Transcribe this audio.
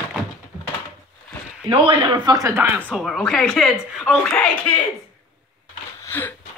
No one ever fucks a dinosaur, okay, kids? Okay, kids?